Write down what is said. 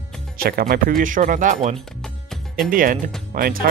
Check out my previous short on that one. In the end, my entire